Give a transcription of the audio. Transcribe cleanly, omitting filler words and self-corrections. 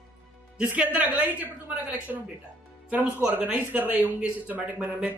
जिसके अंदर अगला ही चैप्टर तुम्हारा collection of data है। फिर हम उसको ऑर्गेनाइज कर रहे होंगे सिस्टमैटिक मैनर में।